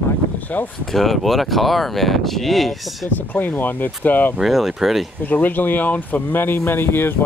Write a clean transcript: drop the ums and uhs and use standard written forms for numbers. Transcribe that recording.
Yourself? Good. What a car, man. Jeez. Yeah, it's a clean one. It really pretty. Was originally owned for many, many years by